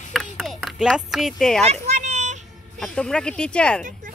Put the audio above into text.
Class 3-তে। আর তোমরা কি teacher?